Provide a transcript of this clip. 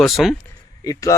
కోసం ఇట్లా.